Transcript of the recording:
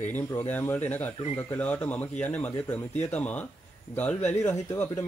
Training programme වලට එන කට්ටියට හුඟක් වෙලාවට මම කියන්නේ මගේ ප්‍රමිතිය තමා ගල් වැලි රහිතව අපිට.